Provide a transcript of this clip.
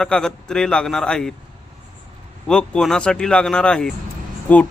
कागदपत्रे लागणार आहेत व कोणासाठी लागणार आहेत?